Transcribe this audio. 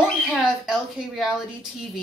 Don't have LK Reality TV.